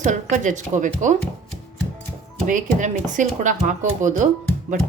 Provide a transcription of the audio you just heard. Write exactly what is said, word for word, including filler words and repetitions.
ಸ್ವಲ್ಪ ಜಜ್ಕೋಬೇಕು. ಬೇಕಿದ್ರೆ ಮಿಕ್ಸಿಲಿ ಕೂಡ ಹಾಕೋಬೋದು, ಬಟ್.